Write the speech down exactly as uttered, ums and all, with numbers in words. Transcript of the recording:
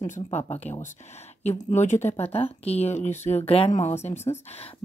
أمۍ سُنٛد پاپا کیٛاہ اوس۔ یہِ لوٚجوٕ تۄہہِ پَتہ کہِ یہِ یُس یہِ گرٛینٛڈ ما ٲس أمۍ سٕنٛز۔